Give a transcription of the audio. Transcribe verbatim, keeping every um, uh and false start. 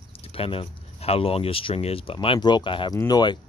depending on how long your string is. But mine broke. I have no